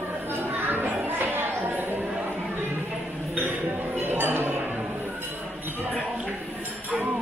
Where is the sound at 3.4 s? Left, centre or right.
Right.